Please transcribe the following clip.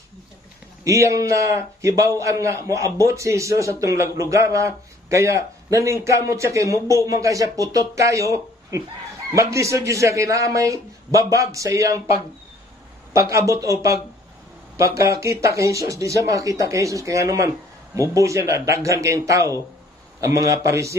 Iyang na hibaw-an nga moabot si Jesus sa atong lugar, kaya naningkamot siya kay mubo man kay siya, putot kayo. Maglisod siya kay naa may babag sa iyang pag-abot o pagkakita kay Jesus. Di siya makakita kay Jesus kay ano man mubo siya na daghan kayong tao ang mga Pariseo.